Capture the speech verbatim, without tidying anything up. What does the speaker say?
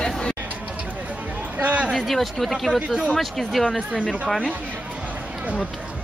Здесь, девочки, вот такие вот сумочки, сделанные своими руками. Вот.